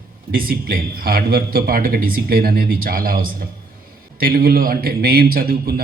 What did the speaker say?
Discipline, hard వర్క్తో పాటుగా discipline అనేది చాలా అవసరం. తెలుగులో అంటే మేము చదువుకున్న.